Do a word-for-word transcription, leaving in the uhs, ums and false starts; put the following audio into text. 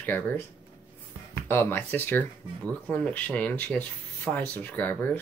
Subscribers. Uh, my sister, Brooklyn McShane, she has five subscribers.